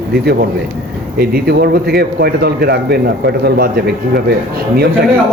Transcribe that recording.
দ্বিতীয় পর্বে, এই দ্বিতীয় পর্ব থেকে কয়টা দলকে রাখবেন আর কয়টা দল বাদ যাবে, কিভাবে নিয়মটা কি?